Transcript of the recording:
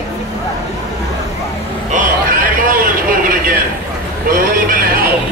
Oh, Ty Mullins moving again with a little bit of help.